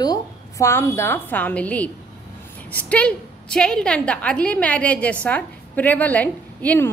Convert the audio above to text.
To form the family. Still, child and the early marriages are prevalent in.